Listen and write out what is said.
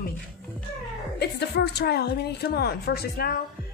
It's the first trial. I mean, come on. First is now.